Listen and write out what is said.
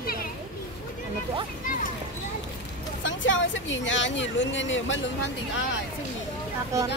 Ano to ah? 生肖12年，二輪嘅你乜輪翻定啊？12。